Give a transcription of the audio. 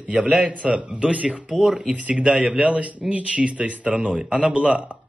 Является до сих пор и всегда являлась нечистой страной. Она была